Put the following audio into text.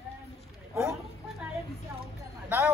Oh. Na.